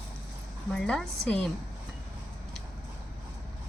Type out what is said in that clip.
మళ్ళా సేమ్.